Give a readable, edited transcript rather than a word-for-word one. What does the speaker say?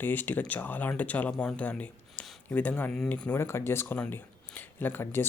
టేస్టీగా చాలా అంటే చాలా బాగుంటుందండి. ఈ విధంగా అన్నింటిని కూడా కట్ చేసుకోవాలండి. ఇలా కట్.